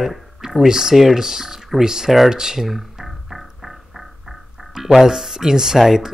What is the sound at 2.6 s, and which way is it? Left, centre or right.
Music, centre.